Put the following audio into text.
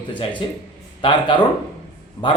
চাইছে। তার কারণ।